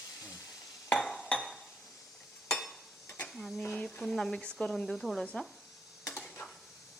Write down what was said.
आणि पुन्हा मिक्स करून देऊ थोडंसं.